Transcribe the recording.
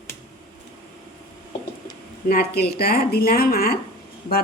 নারকেলটা দিলাম আর।